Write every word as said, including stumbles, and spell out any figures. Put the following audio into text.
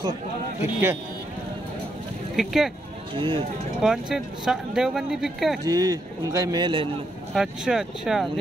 फिक्के। फिक्के? जी। कौन से देवबंदी फिक्के? जी, उनका ही मेल है इनमें। अच्छा अच्छा।